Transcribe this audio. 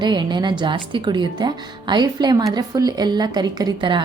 ಎಣ್ಣೆನ ಜಾಸ್ತಿ ಕುಡಿಯುತ್ತೆ. High flame ಆದರೆ ಫುಲ್ ಎಲ್ಲ ಕರಿ ಕರಿ ಥರ.